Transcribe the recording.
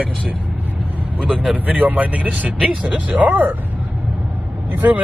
And shit. We looking at the video, I'm like, nigga, this shit decent. This shit hard. You feel me?